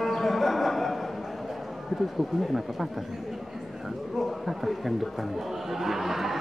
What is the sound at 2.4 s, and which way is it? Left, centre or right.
Speech, centre.